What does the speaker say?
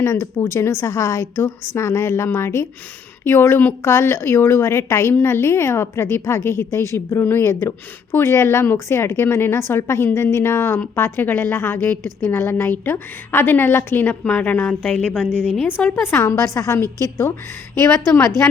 ನಂದು ಪೂಜೆನೂ ಸಹ ಆಯಿತು. ಸ್ನಾನ ಎಲ್ಲ ಮಾಡಿ 7:45 7:30 ಟೈಮ್ನಲ್ಲಿ ಪ್ರದೀಪ್ ಹಾಗೆ ಹಿತೈಷ್ ಇಬ್ಬರೂ ಎದ್ದರು. ಪೂಜೆ ಎಲ್ಲ ಮುಗಿಸಿ ಅಡುಗೆ ಮನೆನ ಸ್ವಲ್ಪ ಹಿಂದಿನ ದಿನ ಪಾತ್ರೆಗಳೆಲ್ಲ ಹಾಗೆ ಇಟ್ಟಿರ್ತೀನಲ್ಲ ನೈಟ್, ಅದನ್ನೆಲ್ಲ ಕ್ಲೀನಪ್ ಮಾಡೋಣ ಅಂತ ಇಲ್ಲಿ ಬಂದಿದ್ದೀನಿ. ಸ್ವಲ್ಪ ಸಾಂಬಾರು ಸಹ ಮಿಕ್ಕಿತ್ತು ಇವತ್ತು ಮಧ್ಯಾಹ್ನ.